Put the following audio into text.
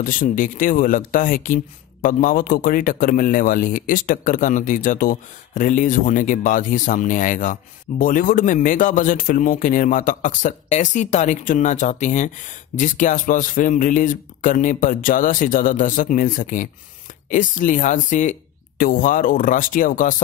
प्रदर्शन देखते हुए लगता है कि पद्मावत को कड़ी टक्कर मिलने वाली है। इस टक्कर का नतीजा तो रिलीज होने के बाद ही सामने आएगा। बॉलीवुड में मेगा बजट फिल्मों के निर्माता अक्सर ऐसी तारीख चुनना चाहते हैं जिसके आसपास फिल्म रिलीज करने पर ज़्यादा से ज़्यादा दर्शक मिल सकें। इस लिहाज से त्यौहार और राष्ट्रीय अवकाश।